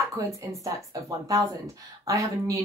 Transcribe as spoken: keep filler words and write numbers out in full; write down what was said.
Backwards in steps of one thousand. I have a new